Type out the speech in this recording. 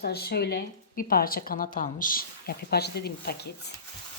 Şöyle bir parça kanat almış. Ya bir parça dediğim bir paket.